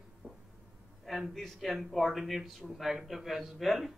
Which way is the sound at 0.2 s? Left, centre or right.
Right.